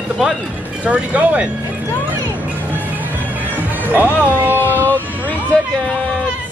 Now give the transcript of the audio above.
The button. It's already going. It's going. Oh, 3 tickets.